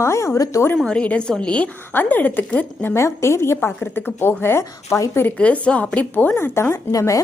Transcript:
மாயா ஒரு தூரமாக ஒரு இடம் சொல்லி அந்த இடத்துக்கு நம்ம தேவியை பார்க்கறதுக்கு போக வாய்ப்பு இருக்குது. ஸோ அப்படி போனால் தான் நம்ம